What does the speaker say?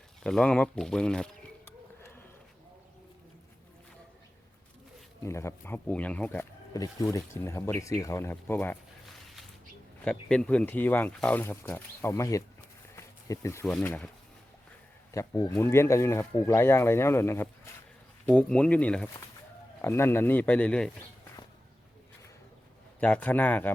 ก็ลองเอามาปลูกเบิ่งนะครับ นี่แหละครับ เฮาปลูกหยังเฮาก็ได้อยู่ได้กินนะครับ บ่ได้ซื้อเขานะครับ เพราะว่าก็เป็นพื้นที่ว่างเปล่านะครับ ก็เอามาเฮ็ดเป็นสวนนี่แหละครับ จะปลูกหมุนเวียนกันอยู่นะครับ ปลูกหลายอย่างหลายแนวเลยนะครับ ปลูกหมุนอยู่นี่แหละครับ อันนั้นอันนี้ไปเรื่อยๆ จากคะน้าก็